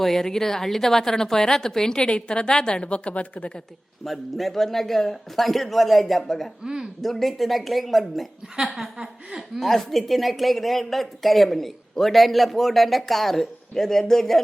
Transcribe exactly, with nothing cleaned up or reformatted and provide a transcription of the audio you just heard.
ಪೋಯರ್ ಗಿರ ಹಳ್ಳಿದ ವಾತಾವರಣ ಪೋಯರ ಅಥವಾ ಪೇಂಟೆಡ್ ಇತ್ತರ ದಾದಾಂಡ್ ಬೊಕ್ಕ ಬದುಕದ ಕತೆ? ಮದ್ಮೆ ಪನ್ನಾಗ ಪಂಡಿತ್ ಬಲ ಇದ್ದಪ್ಪಗ ದುಡ್ಡು ತಿನ್ನಕ್ಲೇಗ್ ಮದ್ಮೆ, ಆಸ್ತಿ ತಿನ್ನಕ್ಲೇಗ್ ಕರೆ ಬನ್ನಿ ಓಡಂಡ್ಲ ಪೋಡಂಡ ಕಾರು. ಜನ.